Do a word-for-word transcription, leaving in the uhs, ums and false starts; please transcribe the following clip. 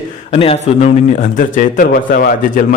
અને આ સુનાવણીની અંદર ચૈતર વસાવા આજે જેલમાં.